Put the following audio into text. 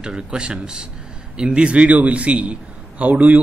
Interview questions. In this video, we'll see how do you